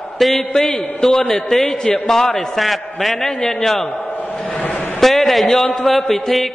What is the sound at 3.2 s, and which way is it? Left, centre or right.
Speech, centre.